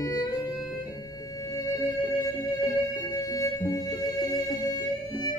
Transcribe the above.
(no speech)